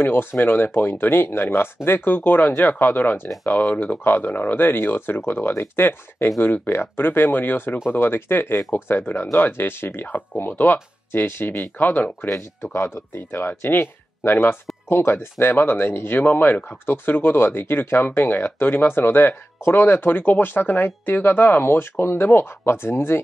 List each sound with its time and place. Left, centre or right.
0.0 s speech: left
12.6 s speech: left